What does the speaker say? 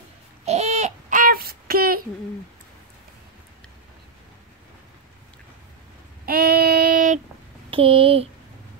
E F G. E G.